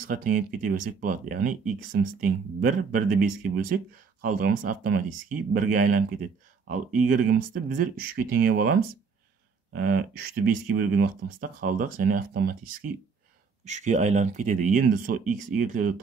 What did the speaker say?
X-qa teńep kete bersek boladı. Yaǵnıy x-imiz teń 1, 1-di 5-ke bólsek, qaldıǵımız avtomatiski 1-ge aylanıp ketedi. Al y-imizdi bizler 3-ke teńep alamız. 3-ti 5-ke bólgen waqtımızda qaldıq jáne avtomatiski 3-ke aylanıp ketedi. Endi sol x, y-lerdi.